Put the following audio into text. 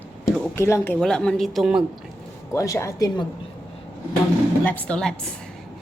Pero okay lang kay wala man ditong mag kuan sa atin mag laps to laps.